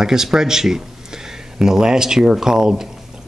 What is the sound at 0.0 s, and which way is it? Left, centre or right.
Speech, centre.